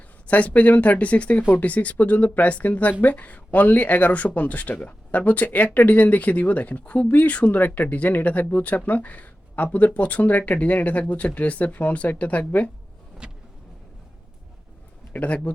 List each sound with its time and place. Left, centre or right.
0.3 s speech: left
13.2 s vehicle: centre
15.1 s speech: left